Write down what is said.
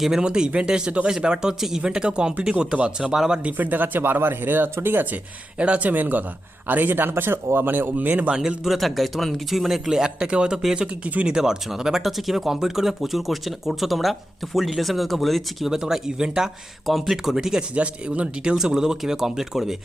গেমের মধ্যে ইভেন্ট এসেছে। তো গাইস ব্যাপারটা হচ্ছে ইভেন্টটাকে কমপ্লিটই করতে পারছো না, বারবার ডিফেক্ট দেখাচ্ছে, বারবার হেরে যাচ্ছ, ঠিক আছে? এটা হচ্ছে মেন কথা। আর এই যে ডান পাশের মানে মেন বান্ডেল দূরে থাক গাইস, তোমরা কিছুই মানে একটাকে হয়তো পেয়েছো কি কিছুই নিতে পারছো না। তো ব্যাপারটা হচ্ছে কীভাবে কমপ্লিট করবে, প্রচুর কোশ্চেন করছো তোমরা, তো ফুল ডিটেলস আমি তোমাকে বলে দিচ্ছি কীভাবে তোমরা ইভেন্টটা কমপ্লিট করবে, ঠিক আছে? জাস্ট এগুলো ডিটেলসে বলে দেবো কীভাবে কমপ্লিট করবে।